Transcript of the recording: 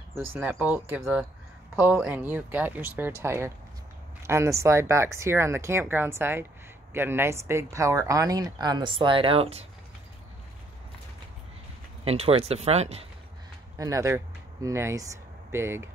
Loosen that bolt, give the pull, and you've got your spare tire. On the slide box here on the campground side, you got a nice big power awning on the slide out. And towards the front, another nice big